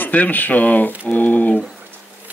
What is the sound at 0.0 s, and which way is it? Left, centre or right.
Speech, left.